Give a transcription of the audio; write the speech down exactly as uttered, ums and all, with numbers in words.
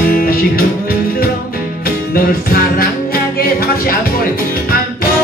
다시 흔들어 너를 사랑하게. 다 같이 I'm falling, I'm.